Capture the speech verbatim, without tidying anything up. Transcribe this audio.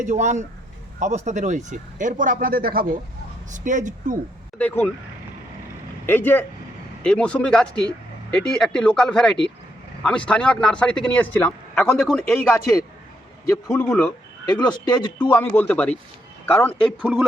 One অবস্থাতে রয়েছে। এরপর আপনাদের দেখাবো স্টেজ টু। দেখুন, এই যে এই মৌসুম্বি গাছটি, এটি একটি লোকাল ভ্যারাইটি, আমি স্থানীয় এক নার্সারি থেকে নিয়ে এসেছিলাম। এখন দেখুন, এই গাছের যে ফুলগুলো, এগুলো স্টেজ টু আমি বলতে পারি, কারণ এই ফুলগুলো।